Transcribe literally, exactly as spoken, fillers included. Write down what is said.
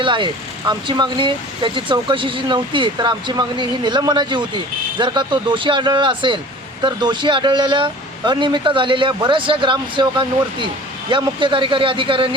आहे. आमची मागणी त्याची चौकशीची नव्हती, तर आमची मागणी ही निलंबनाची होती. जर का तो दोषी आढळला असेल तर दोषी आढळलेल्या अनियमितता झालेल्या बऱ्याचशा ग्रामसेवकांवरती या मुख्य कार्यकारी अधिकाऱ्यांनी.